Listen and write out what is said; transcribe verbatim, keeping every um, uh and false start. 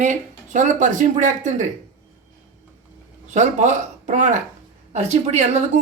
ಸ್ವಲ್ಪ ಅರ್ಶಿನ ಪುಡಿ ಹಾಕ್ತೀನಿ ರೀ, ಸ್ವಲ್ಪ ಪ್ರಮಾಣ ಅರ್ಶಿನ ಪುಡಿ ಎಲ್ಲದಕ್ಕೂ.